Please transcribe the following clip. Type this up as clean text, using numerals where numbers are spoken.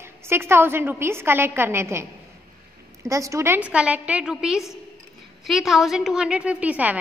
6,000 rupees collect करने थे। The students collected rupees 3,257।